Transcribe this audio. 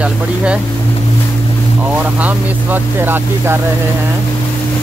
चल पड़ी है और हम इस वक्त तैराकी कर रहे हैं।